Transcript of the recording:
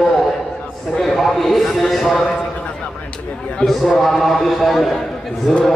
Second half के इस match पर score now this time 0।